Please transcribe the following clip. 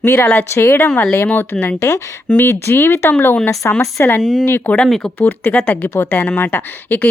మీరు అలా చేయడం వల్ల ఏమవుతుందంటే మీ జీవితంలో ఉన్న సమస్యలన్నీ కూడా మీకు పూర్తిగా తగ్గిపోతాయి అన్నమాట. ఇక.